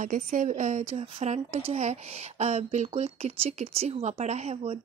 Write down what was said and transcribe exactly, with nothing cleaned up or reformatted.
आगे से जो है फ्रंट जो है बिल्कुल किरची किरची हुआ पड़ा है वो।